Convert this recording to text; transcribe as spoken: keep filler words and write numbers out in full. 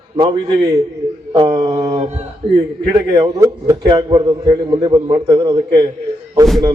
ನಾವಿದ್ದೀವಿ, ಆ, ಈ ಕ್ರೀಡೆಗೆ ಯಾವುದು ಧಕ್ಕೆ ಆಗಬಾರ್ದು ಅಂತ ಹೇಳಿ ಮುಂದೆ ಬಂದು ಮಾಡ್ತಾ ಇದ್ದಾರೆ. ಅದಕ್ಕೆ ಅವ್ರಿಗೆ ನಾನು.